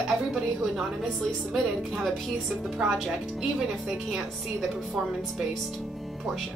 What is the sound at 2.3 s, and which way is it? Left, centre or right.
Speech, centre.